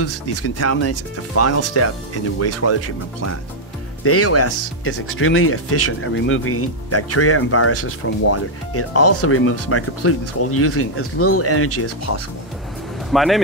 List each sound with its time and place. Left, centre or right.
0.0 s speech: left
4.0 s speech: left
13.1 s speech: centre